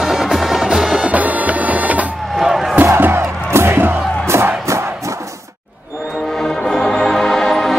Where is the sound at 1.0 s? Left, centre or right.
Right.